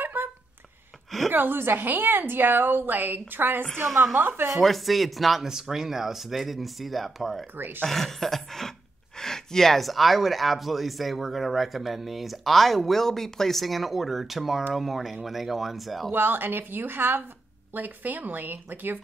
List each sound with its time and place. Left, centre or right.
0.0 s a sound: right
1.3 s a woman's voice: right
3.8 s a woman's voice: right
4.2 s speech: right
4.5 s speech: centre
7.5 s a woman's voice: right
7.8 s speech: centre
16.1 s a woman's voice: right